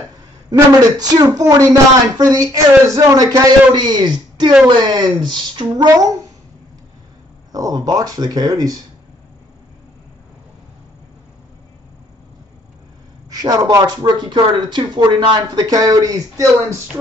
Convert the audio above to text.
Number to 249 for the Arizona Coyotes, Dylan Strome. Hell of a box for the Coyotes. Shadow box rookie card at a 249 for the Coyotes, Dylan Strome.